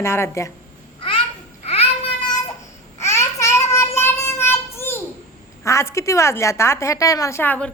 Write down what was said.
आराध्या, आज किती वाजले आता? आता ह्या टायमाला शाळा भरती.